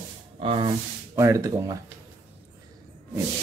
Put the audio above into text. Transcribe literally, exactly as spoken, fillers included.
ஒன்று எடுத்துக்கோங்க.